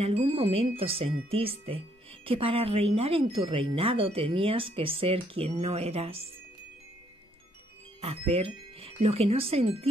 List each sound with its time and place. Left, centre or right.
0.0 s speech: right
8.0 s speech: right